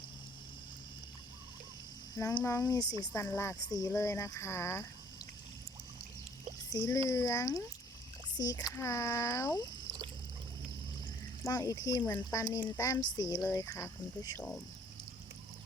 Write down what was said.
น้องๆมีสีสันหลากสีเลยนะคะ สีเหลือง สีขาว มองอีกทีเหมือนปลานิลแต้มสีเลยค่ะคุณผู้ชม